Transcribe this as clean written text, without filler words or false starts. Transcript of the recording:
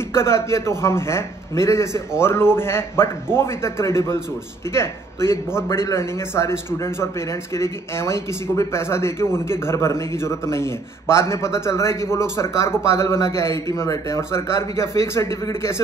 दिक्कत आती है तो हम हैं, मेरे जैसे और लोग हैं, but go with a credible source, ठीक है। तो ये एक बहुत बड़ी लर्निंग है सारे स्टूडेंट्स और पेरेंट्स के लिए कि एवं ही किसी को भी पैसा देके उनके घर भरने की जरूरत नहीं है। बाद में पता चल रहा है कि वो लोग सरकार को पागल बना के आईआईटी में बैठे हैं और सरकार भी क्या फेक सर्टिफिकेट कैसे।